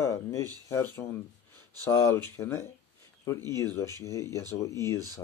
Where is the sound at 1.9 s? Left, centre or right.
Centre.